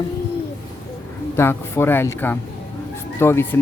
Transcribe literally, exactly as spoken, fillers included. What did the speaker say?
Так, форелька сто вісімдесят.